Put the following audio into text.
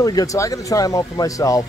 Really good, so I got to try them out for myself.